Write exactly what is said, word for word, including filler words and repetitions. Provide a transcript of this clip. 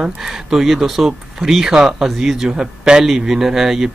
तो ये दोस्तों फरीहा अजीज़ जो है पहली विनर है ये।